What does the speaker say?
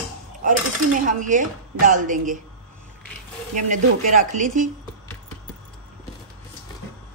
और इसी में हम ये डाल देंगे। ये हमने धो के रख ली थी।